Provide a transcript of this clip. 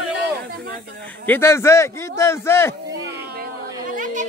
Quítense, quítense.